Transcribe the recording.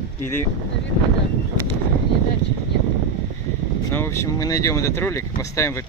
Или... Наверное, да. Нет, дальше нет. Ну, в общем, мы найдем этот ролик и поставим в